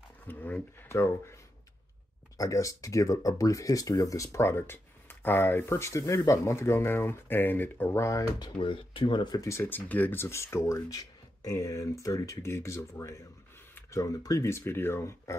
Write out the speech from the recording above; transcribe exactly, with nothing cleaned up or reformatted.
All right. So I guess to give a, a brief history of this product, I purchased it maybe about a month ago now, and it arrived with two hundred fifty-six gigs of storage and thirty-two gigs of RAM. So in the previous video,